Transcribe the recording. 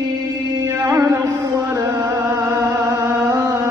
على الصلاة.